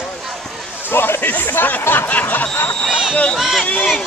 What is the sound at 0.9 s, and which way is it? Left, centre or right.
Music, left.